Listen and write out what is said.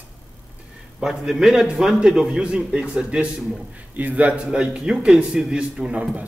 But the main advantage of using hexadecimal is that, like you can see these two numbers.